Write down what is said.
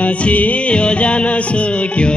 छियो ज्यान सुक्यो।